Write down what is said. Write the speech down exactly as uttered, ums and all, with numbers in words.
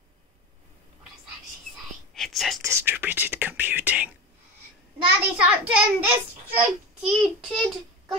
What does that actually say? It says distributed computing. Daddy typed in distributed.